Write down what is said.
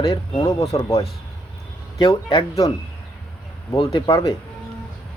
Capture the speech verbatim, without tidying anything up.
পনেরো বছর বয়স। কেউ একজন বলতে পারবে?